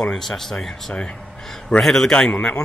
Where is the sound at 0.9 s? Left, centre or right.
Left.